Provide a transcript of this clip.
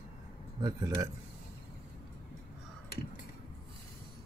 Look at it.